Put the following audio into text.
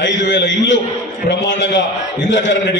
5,000 ఇండ్లు బ్రహ్మాండంగా ఇంద్రకరణ్ రెడ్డి.